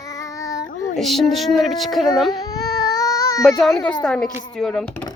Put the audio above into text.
Şimdi şunları bir çıkaralım. Bacağını göstermek istiyorum.